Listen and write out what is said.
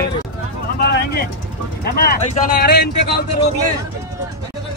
पैसा ना, अरे इनके काम से रोक ले।